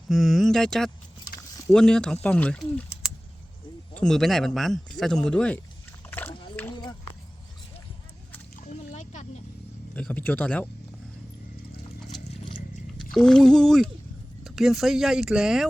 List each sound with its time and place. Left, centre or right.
0.1 s speech: centre
6.1 s splash: centre
8.6 s a sound: left
9.9 s speech: centre
12.1 s a sound: centre
13.0 s speech: centre